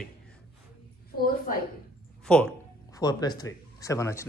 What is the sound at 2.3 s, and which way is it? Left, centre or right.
Speech, centre.